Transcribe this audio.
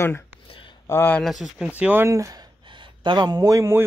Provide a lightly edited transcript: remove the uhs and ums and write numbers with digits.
La suspensión estaba muy, muy.